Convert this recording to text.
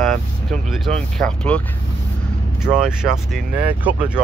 Comes with its own caplock, drive shaft in there, a couple of